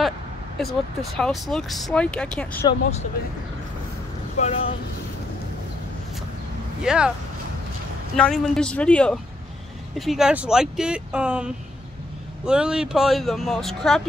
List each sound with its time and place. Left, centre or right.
0.6 s speech: centre
4.4 s speech: left
6.8 s speech: centre
8.2 s speech: centre